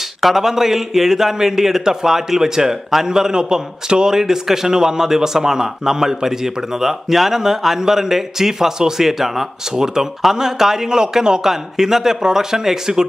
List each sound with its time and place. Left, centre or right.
0.2 s a man's voice: centre